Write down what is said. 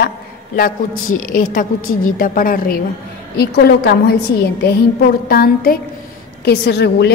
Esta cuchillita para arriba y colocamos el siguiente. Es importante que se regule.